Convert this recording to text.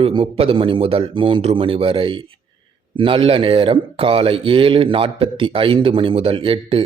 30 மணி முதல் 3 மணி வரை. நல்ல நேரம் காலை 7:45 மணி முதல் 8.